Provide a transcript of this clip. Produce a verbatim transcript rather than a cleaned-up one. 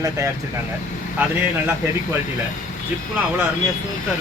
தயாரிச்சிருக்காங்க. அதுலேயே நல்லா ஹெவி குவாலிட்டியில் ஜிப்புலாம் அவ்வளோ அருமையாக ஸ்மூத்தாக.